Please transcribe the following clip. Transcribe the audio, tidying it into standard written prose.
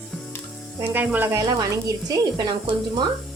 வெங்காயம் மிளகாயெல்லாம் வணங்கிருச்சு. இப்போ நம்ம கொஞ்சமாக